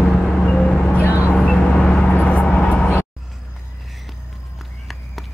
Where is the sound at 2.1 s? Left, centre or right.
Left.